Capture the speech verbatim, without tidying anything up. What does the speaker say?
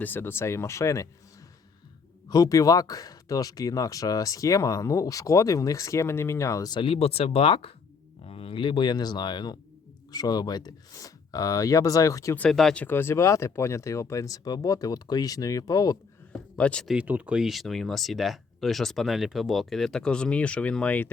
До цієї машини. Групі ВАГ трошки інакша схема. Ну, у Шкоди в них схеми не мінялися. Либо це брак, м, либо я не знаю. Ну, що робити. Е, Я би зараз хотів цей датчик розібрати, поняти його принцип роботи. От коричневий провод. Бачите, і тут коричневий у нас іде. Той, що з панелі приборки. Я так розумію, що він має йти.